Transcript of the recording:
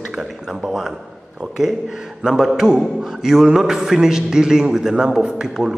Number one. Okay. Number two, you will not finish dealing with the number of people.